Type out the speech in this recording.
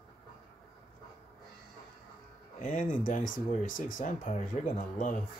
And in Dynasty Warriors 6 Empires, you're gonna love